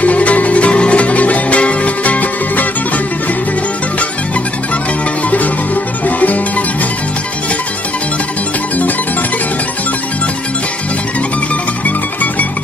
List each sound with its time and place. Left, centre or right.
0.0 s music: left
6.0 s music: left
11.8 s music: left